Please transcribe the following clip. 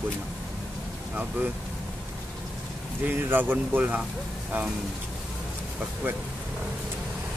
Ball na. Okay. Hindi ni Dragon Ball ha. Paskwet.